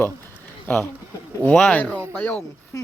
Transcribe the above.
Oh. One. Pero payong.